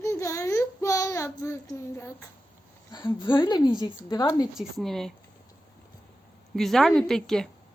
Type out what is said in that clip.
Böyle mi yiyeceksin? Devam mı edeceksin yemeğe? Güzel mi peki?